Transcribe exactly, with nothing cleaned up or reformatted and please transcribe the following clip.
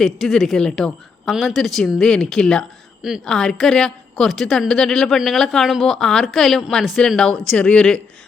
തെറ്റിദ്ധരിക്കല്ല കേട്ടോ, അങ്ങനത്തെ ഒരു ചിന്ത എനിക്കില്ല. ആർക്കറിയാം, കുറച്ച് തണ്ട് തണ്ടിയുള്ള പെണ്ണുങ്ങളെ കാണുമ്പോൾ ആർക്കായാലും മനസ്സിലുണ്ടാവും ചെറിയൊരു.